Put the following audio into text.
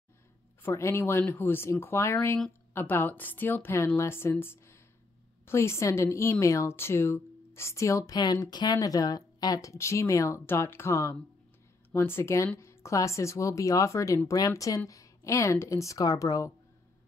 For anyone who's inquiring about steel pan lessons, please send an email to steelpancanada@gmail.com. Once again, classes will be offered in Brampton and in Scarborough.